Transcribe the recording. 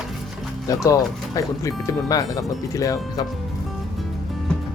แล้วก็ให้ผลผลิตเป็นจำนวนมากนะครับเมื่อปีที่แล้วนะครับ